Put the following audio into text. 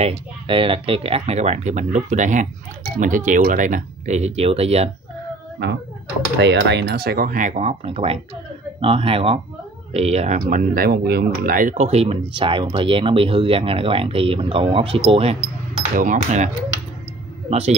Đây là cái ắc này các bạn, thì mình đút vô đây ha, mình sẽ chịu là đây nè, thì sẽ chịu tay trên đó. Thì ở đây nó sẽ có hai con ốc này các bạn, nó hai con ốc. Thì mình để một lại có khi mình xài một thời gian nó bị hư răng này các bạn, thì mình còn con ốc sico ha. Thì con ốc này nè nó sẽ.